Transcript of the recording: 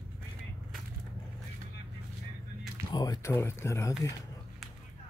Ovaj toalet ne radi.